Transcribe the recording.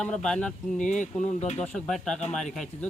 আমরা বায়না নিয়ে কোনো দর্শক ভাই টাকা মারি খাইছি।